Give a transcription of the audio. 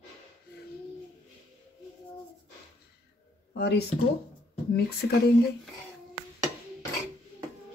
और इसको मिक्स करेंगे।